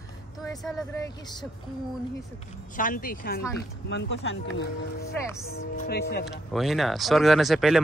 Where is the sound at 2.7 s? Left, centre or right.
Left.